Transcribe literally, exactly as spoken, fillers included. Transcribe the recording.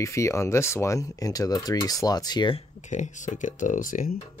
Feet on this one into the three slots here. Okay, so get those in.